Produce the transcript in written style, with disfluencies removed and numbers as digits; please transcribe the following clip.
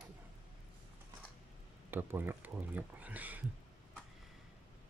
Udah bonyok-bonyok ini.